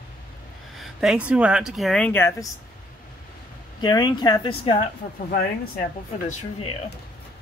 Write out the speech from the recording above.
Thanks go out to Gary and Kathy Scott for providing the sample for this review.